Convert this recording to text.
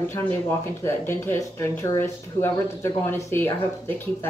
Every time they walk into that dentist, denturist, whoever that they're going to see, I hope that they keep that.